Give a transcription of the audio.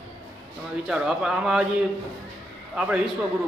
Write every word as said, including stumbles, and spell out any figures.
તમે વિચારો, આપણે આમાં હજી આપણે વિશ્વગુરુ.